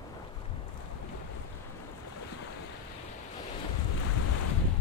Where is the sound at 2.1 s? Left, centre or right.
Left.